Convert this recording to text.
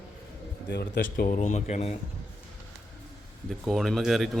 ഇത് ഇവിടുത്തെ സ്റ്റോർ റൂമൊക്കെയാണ്. ഇത് കോണിമ കയറിയിട്ട്.